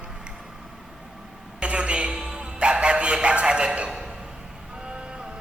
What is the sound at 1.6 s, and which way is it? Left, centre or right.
Music, right.